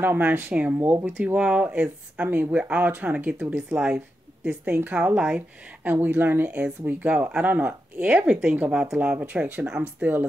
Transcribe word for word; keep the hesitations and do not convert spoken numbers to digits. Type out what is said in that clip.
I don't mind sharing more with you all. It's, I mean, we're all trying to get through this life, this thing called life, and we learn it as we go. I don't know everything about the law of attraction. I'm still a